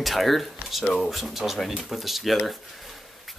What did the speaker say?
Tired, so something tells me I need to put this together.